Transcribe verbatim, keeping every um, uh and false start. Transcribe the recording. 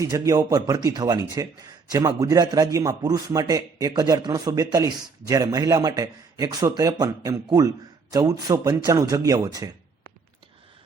જગ્યાઓ પર ભરતી થવાની છે, જેમાં ગુજરાત રાજ્યમાં પુરુષ માટે એક હજાર ત્રણસો બેતાલીસ, જ્યારે મહિલા માટે એકસો ત્રેપન, એમ કુલ ચૌદસો પંચાણું જગ્યાઓ છે.